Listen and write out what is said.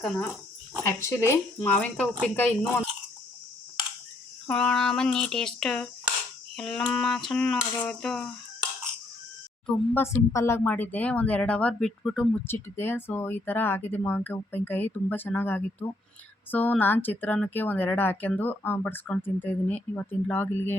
Actually ಮಾವಿನಕಾಯಿ ಉಪ್ಪಿನಕಾಯಿ ಇನ್ನೂ ಒಂದು ನೋಡೋಣ ಬನ್ನಿ ಟೇಸ್ಟ್. ಎಲ್ಲಮ್ಮ ಸಣ್ಣದು. ತುಂಬ ಸಿಂಪಲ್ಲಾಗಿ ಮಾಡಿದ್ದೆ. ಒಂದು 2 ಅವರ್ ಬಿಟ್ಬಿಟ್ಟು ಮುಚ್ಚಿಟ್ಟಿದ್ದೆ. ಸೊ ಈ ಥರ ಆಗಿದೆ ಮಾವಿನಕಾಯಿ ಉಪ್ಪಿನಕಾಯಿ, ತುಂಬ ಚೆನ್ನಾಗಾಗಿತ್ತು. ಸೊ ನಾನು ಚಿತ್ರಾನ್ನಕ್ಕೆ ಒಂದೆರಡು ಹಾಕ್ಯಂದು ಬಡಿಸ್ಕೊಂಡು ತಿಂತಾಯಿದ್ದೀನಿ. ಇವತ್ತಿನ ವ್ಲಾಗ್ ಇಲ್ಲಿಗೆ.